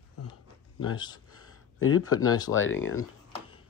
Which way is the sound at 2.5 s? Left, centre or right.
Left.